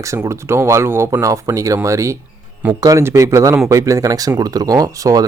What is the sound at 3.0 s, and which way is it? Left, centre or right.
A man's voice, right.